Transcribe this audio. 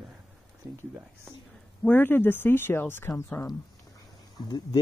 Thank you, guys. Where did the seashells come from?